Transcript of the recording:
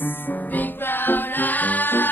Big brown eyes.